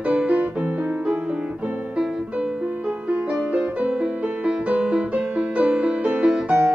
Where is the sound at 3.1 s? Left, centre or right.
Right.